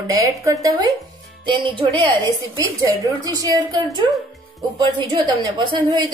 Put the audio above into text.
Diet કરતા હોય તેની જોડે આ રેસીપી જરૂરથી શેર કરજો. ઉપરથી જો તમને પસંદ હોય.